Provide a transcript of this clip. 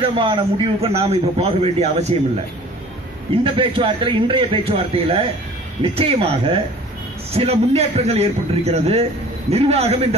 விதமான முடிவுக்கும் நாம் இப்ப போக வேண்டிய அவசியம் இல்லை. இந்த பேச்சுவார்த்தையில, இன்றைய பேச்சுவார்த்தையில நிச்சயமாக சில முன்னேற்றங்கள் ஏற்பட்டிருக்கிறது. நிர்வாகம் இந்த